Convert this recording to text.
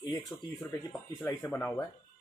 ये 130 रुपये की पक्की सिलाई से बना हुआ है।